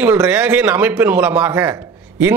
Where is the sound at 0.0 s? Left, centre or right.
Centre.